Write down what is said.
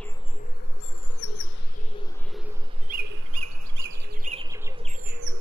(no speech)